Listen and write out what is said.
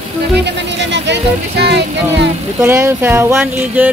Sabi naman nila na ganitong design, ganyan. Dito lang sa One Eagle.